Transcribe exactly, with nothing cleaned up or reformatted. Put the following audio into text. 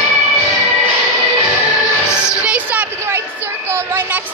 Face off in the right circle, right next.